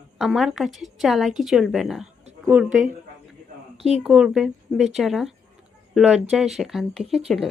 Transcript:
আমার কাছে চালাকি চলবে না। করবে কি করবে, বেচারা লজ্জায় সেখান থেকে চলে।